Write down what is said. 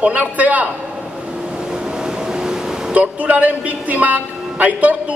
Onartzea. Torturaren biktimak aitortu.